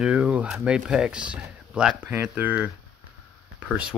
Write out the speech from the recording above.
New Mapex Black Panther Persuader.